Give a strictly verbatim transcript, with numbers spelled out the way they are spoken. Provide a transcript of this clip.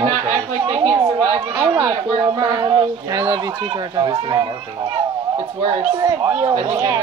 Not act like they can't survive without me I love at work, you, Mommy. I love you too, Georgia. At least it ain't Marco's. It's worse. I love you. I think I